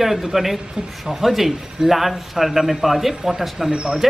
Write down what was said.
দোকানে খুব সহজেই লাল সার নামে পাওয়া যায়, পটাশ নামে পাওয়া যায়।